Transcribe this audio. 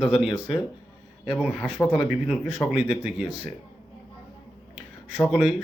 জানিয়েছে এবং হাসপাতালে বিভিন্ন রোগী সকলেই দেখতে গিয়েছে। সকলেই।